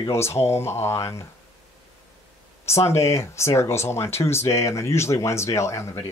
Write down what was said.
Goes home on Sunday, Sarah goes home on Tuesday, and then usually Wednesday I'll end the video.